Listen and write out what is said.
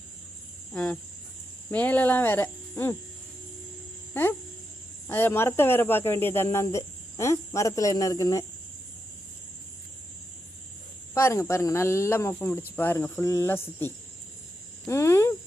ஆ, மேலெல்லாம் வேற. ம், ஆ, அதை மரத்தை வேற பார்க்க வேண்டியது அண்ணாந்து. ஆ, மரத்தில் என்ன இருக்குன்னு பாருங்க பாருங்க. நல்லா மொப்பம் முடிச்சு பாருங்க, ஃபுல்லாக சுற்றி. ம்.